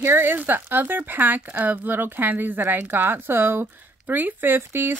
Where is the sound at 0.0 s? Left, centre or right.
Right.